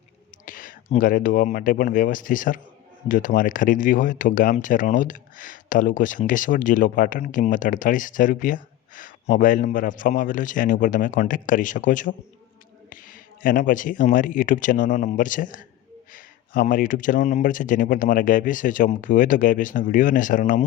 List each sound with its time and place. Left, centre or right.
0.4 s speech: left
13.4 s speech: left